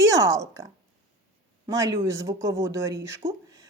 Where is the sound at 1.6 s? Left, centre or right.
Centre.